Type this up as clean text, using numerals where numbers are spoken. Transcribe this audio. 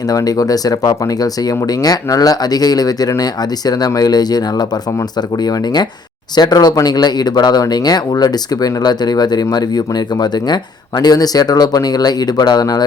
இந்த வண்டி கொண்டு சிறப்பாக பணிகள் செய்ய முடியுங்க. நல்ல அதிக இழுவைத்திறன், அதிசிறந்த மைலேஜ், நல்ல பர்ஃபார்மன்ஸ் தரக்கூடிய வண்டிங்க. சேற்றளவு பணிகளில் ஈடுபடாத வண்டிங்க. உள்ள டிஸ்க் பெயினெல்லாம் தெளிவாக தெரியும் மாதிரி வியூ பண்ணியிருக்கேன் பார்த்துங்க. வண்டி வந்து சேற்றளவு பணிகளில் ஈடுபடாதனால.